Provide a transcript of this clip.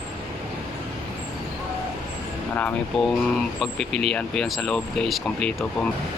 Marami pong pagpipilian po yan sa loob guys. Kompleto po.